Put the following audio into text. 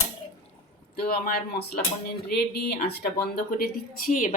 তো আমার মশলা পনির রেডি। আঁচটা বন্ধ করে দিচ্ছি। এবার।